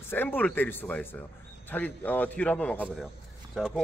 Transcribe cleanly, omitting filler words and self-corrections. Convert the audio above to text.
센 볼을 때릴 수가 있어요. 자기 뒤로 한 번만 가보세요. 자, 공.